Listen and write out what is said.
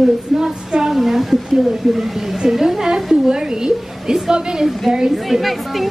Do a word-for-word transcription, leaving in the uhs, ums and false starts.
It's not strong enough to kill a human being. So you don't have to worry. This scorpion is very safe.